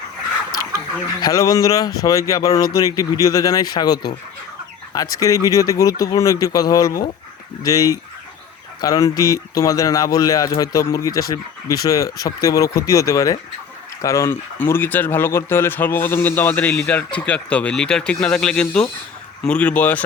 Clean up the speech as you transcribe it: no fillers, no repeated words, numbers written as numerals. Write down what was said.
Hello বন্ধুরা, সবাইকে আবারও নতুন একটি ভিডিওতে জানাই স্বাগত। আজকের এই ভিডিওতে গুরুত্বপূর্ণ একটি কথা বলবো, যেই কারণটি তোমাদের না বললে আজ হয়তো মুরগি চাষের বিষয়ে সবথেকে বড় ক্ষতি হতে পারে। কারণ মুরগি চাষ ভালো করতে হলে সর্বপ্রথম কিন্তু আমাদের এই লিটার ঠিক রাখতে হবে। লিটার ঠিক না থাকলে কিন্তু মুরগির বয়স।